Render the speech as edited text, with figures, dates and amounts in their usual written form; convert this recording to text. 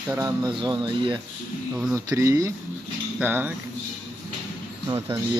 Ресторанна зона є внутрі. Так. Ну, там є.